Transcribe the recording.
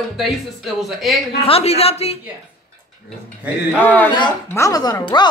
They used to, it was an egg. Humpty Dumpty? Yeah. Mama's on a roll.